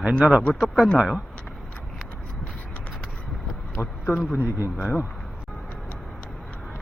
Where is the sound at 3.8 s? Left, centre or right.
Left.